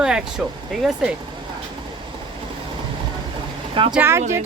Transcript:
100, ঠিক আছে? যার।